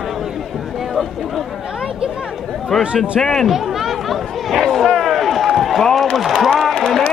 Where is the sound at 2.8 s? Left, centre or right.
Right.